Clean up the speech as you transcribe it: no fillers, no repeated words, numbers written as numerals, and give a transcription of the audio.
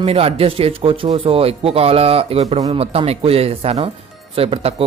మీరు అడ్జస్ట్ చేసుకోవచ్చు. సో ఎక్కువ కావాలా, ఇప్పుడు మొత్తం ఎక్కువ చేసేసాను. సో ఇప్పుడు తక్కువ.